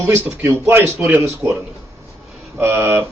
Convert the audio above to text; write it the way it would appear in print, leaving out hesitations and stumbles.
Виставки УПА "Історія нескорених".